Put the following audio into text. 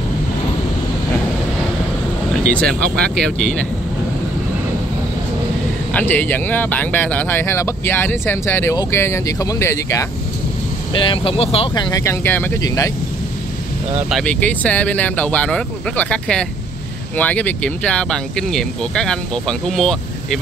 Anh chị xem ốc ác keo chỉ này. Anh chị dẫn bạn bè thợ thầy hay là bất kỳ ai đến xem xe đều ok nha anh chị, không vấn đề gì cả. Bên em không có khó khăn hay căng ke mấy cái chuyện đấy. Tại vì cái xe bên em đầu vào nó rất, rất là khắt khe. Ngoài cái việc kiểm tra bằng kinh nghiệm của các anh bộ phận thu mua thì.